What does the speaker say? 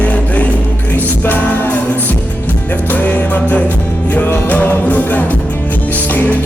Дим крізь пальці, не втримати його в руках. І скільки